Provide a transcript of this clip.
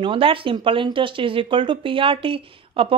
Know that simple interest is equal to PRT upon.